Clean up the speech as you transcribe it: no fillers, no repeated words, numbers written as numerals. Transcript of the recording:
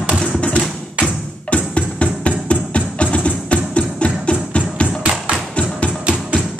(no speech)